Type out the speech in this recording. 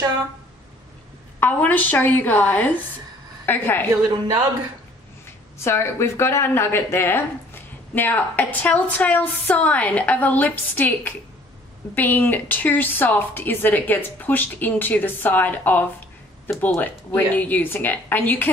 I want to show you guys. Okay. Your little nug. So we've got our nugget there. Now, a telltale sign of a lipstick being too soft is that it gets pushed into the side of the bullet when you're using it. And you can